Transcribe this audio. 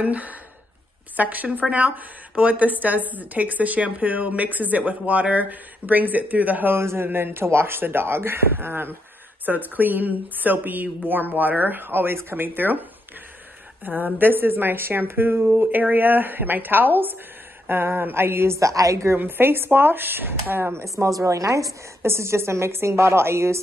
Section for now, but what this does is it takes the shampoo, mixes it with water, brings it through the hose, and then to wash the dog. So it's clean, soapy, warm water always coming through. This is my shampoo area and my towels. I use the iGroom face wash. It smells really nice. This is just a mixing bottle I use.